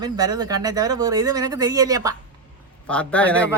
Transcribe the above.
வரது கண்ணை தவிர வேற எதுவும் எனக்கு தெரியலையாப்பா. பார்த்தா எனக்கு.